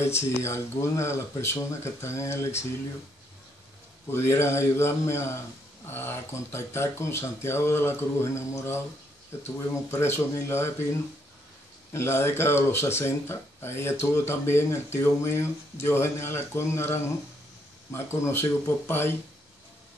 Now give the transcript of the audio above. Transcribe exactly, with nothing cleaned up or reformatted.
Si alguna de las personas que están en el exilio pudieran ayudarme a, a contactar con Santiago de la Cruz Enamorado. Estuvimos presos en Isla de Pino en la década de los sesenta. Ahí estuvo también el tío mío, Diógenes Alarcón Naranjo, más conocido por Pay.